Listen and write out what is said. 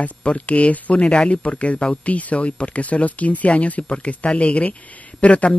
Porque es funeral y porque es bautizo y porque son los 15 años y porque está alegre, pero también.